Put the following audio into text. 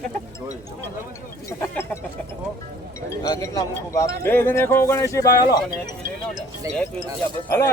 કેટલા મૂકું બાપ? 2 જણ 179 ભાઈ, હાલો. 21 રૂપિયા. હાલો.